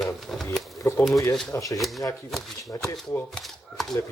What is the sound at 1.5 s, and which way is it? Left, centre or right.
Speech, left.